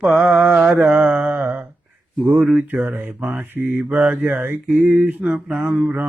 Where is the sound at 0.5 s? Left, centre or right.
Centre.